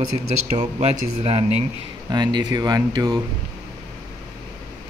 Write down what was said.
If the stopwatch is running and if you want to